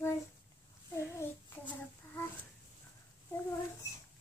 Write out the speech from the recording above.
One.